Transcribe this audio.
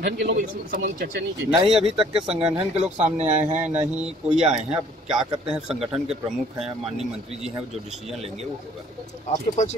संगठन के लोग इस संबंध में चर्चा नहीं की? नहीं, अभी तक के संगठन के लोग सामने आए हैं, नहीं कोई आए हैं। अब क्या करते हैं, संगठन के प्रमुख हैं, माननीय मंत्री जी हैं, जो डिसीजन लेंगे वो होगा। आपके पक्ष।